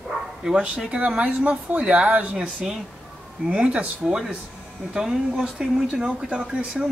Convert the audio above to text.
Eu achei que era mais uma folhagem assim, muitas folhas, então não gostei muito não, porque tava crescendo.